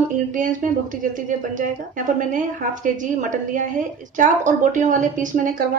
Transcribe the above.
Ingredients में बहुत ही जल्दी ये बन जाएगा। यहाँ पर मैंने ½ kg mutton लिया है। चाप और बोटियों वाले पीस मैंने करवा।